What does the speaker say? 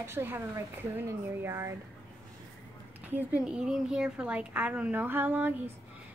Actually have a raccoon in your yard. He's been eating here for like, I don't know how long. He's